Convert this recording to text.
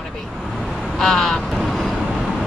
To be.